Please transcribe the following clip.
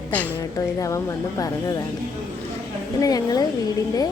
ആണ് കേട്ടോ ഇത് അവൻ വന്ന് പറഞ്ഞതാണ്. പിന്നെ ഞങ്ങൾ വീടിന്റെ